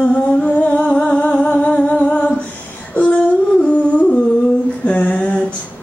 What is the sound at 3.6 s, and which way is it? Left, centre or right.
Music, left.